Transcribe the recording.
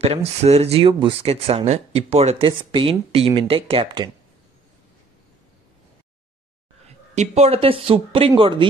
Sergio Busquets ആണ് ഇപ്പോഴത്തെ Spain ടീമിന്റെ ക്യാപ്റ്റൻ. ഇപ്പോഴത്തെ സുപ്രീം കോടതി